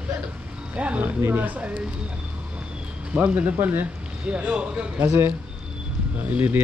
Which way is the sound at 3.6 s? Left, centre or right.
Right.